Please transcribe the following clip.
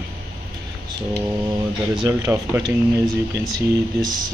So the result of cutting, as you can see, this